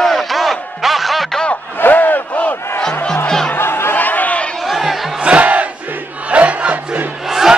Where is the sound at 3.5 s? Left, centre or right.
Left.